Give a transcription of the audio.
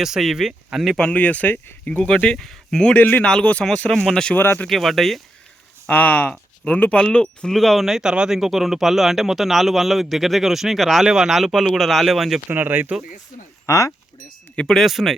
చేస్తాయి ఇవి, అన్ని పనులు చేస్తాయి. ఇంకొకటి 3 వెళ్ళి 4వ సంవత్సరం మొన్న శివరాత్రికి పడ్డాయి. 2 పళ్ళు ఫుల్గా ఉన్నాయి. తర్వాత ఇంకొక 2 పళ్ళు అంటే మొత్తం 4 పళ్ళు దగ్గర దగ్గర వచ్చినాయి. ఇంకా రాలేవా, 4 పళ్ళు కూడా రాలేవా అని చెప్తున్నాడు రైతు. ఇప్పుడు వేస్తున్నాయి.